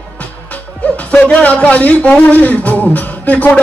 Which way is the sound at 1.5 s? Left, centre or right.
Left.